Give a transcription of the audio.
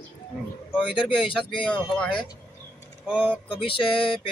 और इधर भी ऐसा भी हुआ है और कभी से।